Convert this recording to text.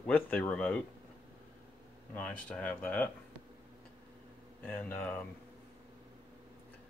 With the remote. Nice to have that. And